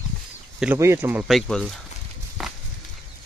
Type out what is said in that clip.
ఇట్లా పోయి ఇట్లా మళ్ళీ పైకి పోదు.